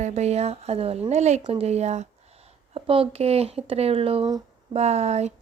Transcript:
ചെയ്യുക, അതുപോലെ തന്നെ ലൈക്കും ചെയ്യുക. അപ്പോൾ ഓക്കെ, ഇത്രയേ ഉള്ളൂ. ബായ്.